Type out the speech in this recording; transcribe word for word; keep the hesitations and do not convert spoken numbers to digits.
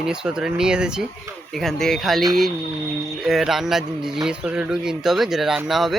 জিনিসপত্র নিয়ে এসেছি। এখান থেকে খালি রান্নার জিনিসপত্রটুকু কিনতে হবে, যেটা রান্না হবে।